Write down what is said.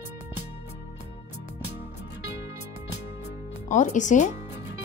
और इसे